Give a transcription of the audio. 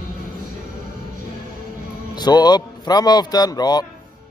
Så upp, fram med höften, bra.